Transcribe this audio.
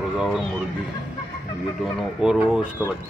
मुर्गा और मुर्गी ये दोनों, और वो उसका बच्चा।